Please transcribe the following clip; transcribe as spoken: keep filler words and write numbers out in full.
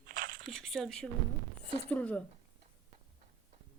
Hiç güzel bir şey bulmadım. Susturucu.